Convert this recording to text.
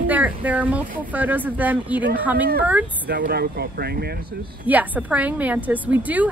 There are multiple photos of them eating hummingbirds. Is that what I would call praying mantises? Yes, a praying mantis. We do